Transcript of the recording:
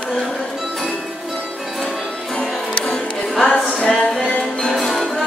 It must have been.